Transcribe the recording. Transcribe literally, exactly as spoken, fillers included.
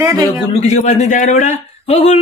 मेरा गुल्लू किसी के पास नहीं जाएगा ना बेटा। ओ गुल्लू।